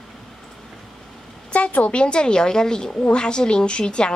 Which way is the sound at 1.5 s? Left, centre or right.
Left.